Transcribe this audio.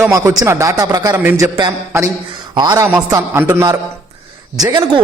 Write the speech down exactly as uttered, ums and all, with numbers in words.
మాకు వచ్చిన డాటా ప్రకారం మేము చెప్పాం అని ఆరా మస్తాన్ అంటున్నారు. జగన్కు.